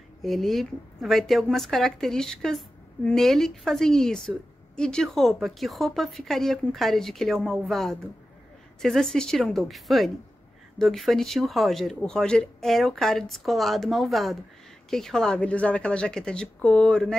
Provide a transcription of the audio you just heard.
Ele vai ter algumas características nele que fazem isso. E de roupa? Que roupa ficaria com cara de que ele é o malvado? Vocês assistiram Doug Funnie? Doug Funnie tinha o Roger. O Roger era o cara descolado, malvado. O que que rolava? Ele usava aquela jaqueta de couro, né?